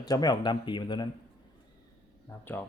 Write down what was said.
จะไม่ออกดำปีเหมือนตัวนั้น นะครับจะออก